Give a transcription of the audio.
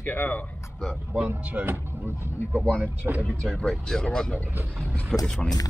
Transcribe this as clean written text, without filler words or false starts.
Get out. Look, 1, 2. You've got one in two, every two bricks. Yeah, all right, no. Let's put this one in.